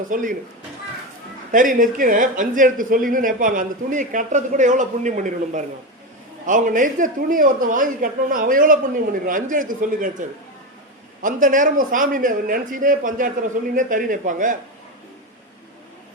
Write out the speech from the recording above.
சொல்லிக்கணும், தறி நெற்கிறேன் 5 எழுத்து சொல்லிக்கணும்னு நினைப்பாங்க. அந்த துணியை கட்டுறது கூட எவ்வளோ புண்ணியம் பண்ணிடணும் பாருங்க. அவங்க நெய்ச்ச துணியை ஒருத்தன் வாங்கி கட்டணும்னா அவன் எவ்வளோ புண்ணியம் பண்ணிடணும். 5 எழுத்து சொல்லி கிடைச்சது. அந்த நேரமும் சாமி நினச்சினே பஞ்சாட்சரம் சொல்லினே தறி நினைப்பாங்க.